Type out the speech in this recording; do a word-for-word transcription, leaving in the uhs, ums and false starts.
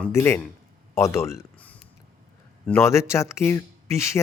দিলেন অদল। নদের চাঁদকে পিষিয়া।